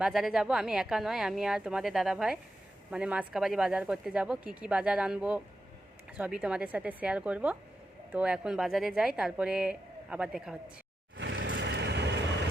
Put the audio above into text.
বাজারে যাব। আমি একা নয়, আমি আর তোমাদের দাদাভাই মানে মাসকাবারি বাজার করতে যাব। কি কি বাজার আনবো সবই তোমাদের সাথে শেয়ার করব। তো এখন বাজারে যাই, তারপরে আবার দেখা হচ্ছে।